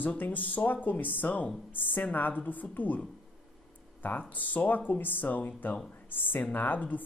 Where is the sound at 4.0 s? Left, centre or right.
Left.